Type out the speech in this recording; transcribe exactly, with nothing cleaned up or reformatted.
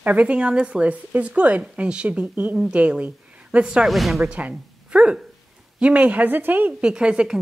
Everything on this list is good and should be eaten daily. Let's start with number ten, fruit. You may hesitate because it